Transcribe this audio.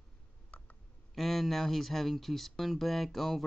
And now he's having to spawn back over.